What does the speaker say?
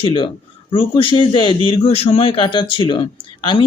রুকু সেজদায় দীর্ঘ সময় কাটাচ্ছিল। আমি।